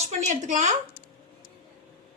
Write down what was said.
பண்ணி எடுத்துக்கலாம்.